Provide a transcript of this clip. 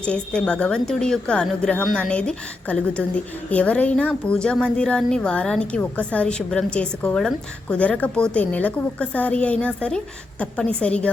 చేస్తే భగవంతుడి యొక్క అనుగ్రహం అనేది కలుగుతుంది. ఎవరైనా పూజా మందిరాన్ని వారానికి ఒక్కసారి శుభ్రం చేసుకోవడం కుదరకపోతే నెలకు ఒక్కసారి అయినా సరే తప్పనిసరిగా.